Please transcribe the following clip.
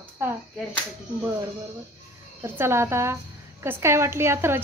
हां, बर बर बर. तर चला आता कसं काय वाटली अथर्व?